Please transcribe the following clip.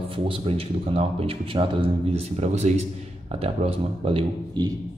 Força pra gente aqui do canal, pra gente continuar trazendo vídeos assim pra vocês. Até a próxima, valeu e...